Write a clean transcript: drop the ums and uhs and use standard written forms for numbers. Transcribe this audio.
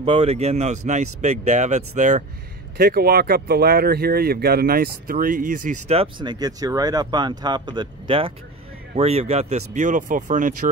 Boat, again, those nice big davits there. Take a walk up the ladder here. You've got a nice 3 easy steps and it gets you right up on top of the deck where you've got this beautiful furniture.